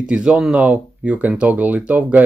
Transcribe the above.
It is on now, you can toggle it off, guys.